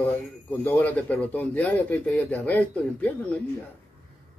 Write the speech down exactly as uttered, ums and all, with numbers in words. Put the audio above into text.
Con dos horas de pelotón diaria, treinta días de arresto, y empiezan ahí a,